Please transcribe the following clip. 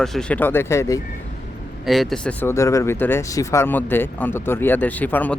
সরাসরি সেটাও দেখাই দেই। এই হচ্ছে সৌদি আরবের ভিতরে শিফার মধ্যে, অন্তত রিয়াদের শিফার মধ্যে।